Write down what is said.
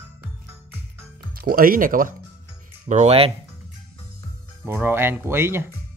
Của Ý này các bác. Proen. Proen của Ý nha.